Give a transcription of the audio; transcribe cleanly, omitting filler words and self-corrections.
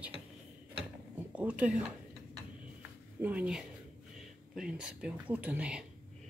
Укутаю. Ну, они, в принципе, укутанные.